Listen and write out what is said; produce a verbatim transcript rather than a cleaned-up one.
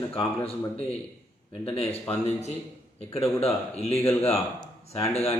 Complaints బట్టి వెంటనే స్పందించి ఎక్కడ కూడా ఇల్లీగల్గా శాండ్ కానీ.